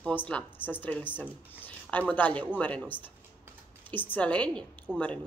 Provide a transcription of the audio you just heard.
Posla sa strelcem. Ajmo dalje, umerenost. Isceljenje, umerenost.